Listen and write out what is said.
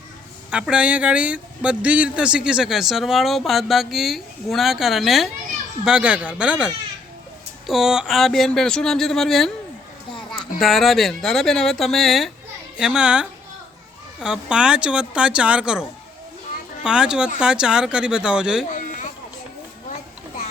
આપણે અહીંયા ગાડી બધી જ રીતે શીખી શકાય, સરવાળો, બાદબાકી, ગુણાકાર અને ભાગાકાર, બરાબર? તો આ બેન, શું નામ છે તમારું બેન? ધારાબેન. ધારાબેન, હવે તમે એમાં 5 વત્તા 4 કરો. 5 વત્તા 4 કરી બતાવો જોઈએ.